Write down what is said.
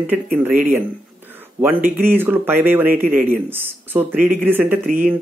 In radian. 1 degree is equal to pi by 180 radians. So 3 degrees అంటే 3.